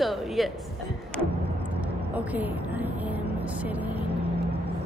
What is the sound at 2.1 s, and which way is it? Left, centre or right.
Vehicle, centre.